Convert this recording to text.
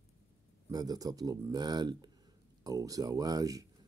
ماذا تطلب؟ مال أو زواج؟